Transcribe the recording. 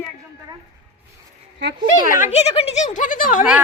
হ্যাঁ, খুব লাগিয়ে যখন নিচে উঠাতে তো হবে।